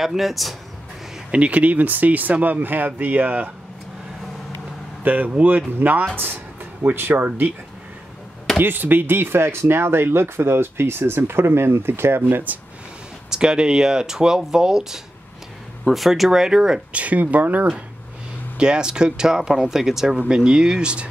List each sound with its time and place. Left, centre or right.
0.0 s speech: centre
1.3 s speech: right
5.0 s speech: right
6.1 s a sound: right
7.1 s speech: right
8.5 s speech: right
12.5 s speech: right
13.3 s speech: centre
15.9 s speech: centre
16.3 s speech: centre
16.9 s speech: right
18.6 s speech: right